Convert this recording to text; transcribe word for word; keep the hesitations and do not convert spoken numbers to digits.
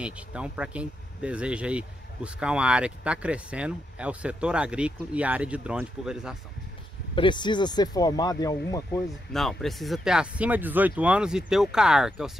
Então, para quem deseja aí buscar uma área que está crescendo, é o setor agrícola e a área de drone de pulverização. Precisa ser formado em alguma coisa? Não, precisa ter acima de dezoito anos e ter o C A R, que é o